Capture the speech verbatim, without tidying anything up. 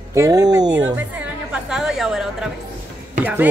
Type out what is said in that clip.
Que repetí dos Oh. veces el año pasado y ahora otra vez. Ya ves.